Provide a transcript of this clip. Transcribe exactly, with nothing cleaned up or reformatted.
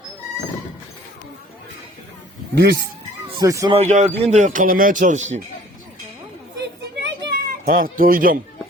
Bir sesime geldiğinde yakalamaya çalışayım. Sesime gel. Ha, duydum.